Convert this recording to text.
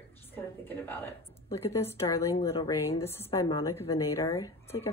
Just kind of thinking about it. Look at this darling little ring. This is by Monica Vinader. It's like a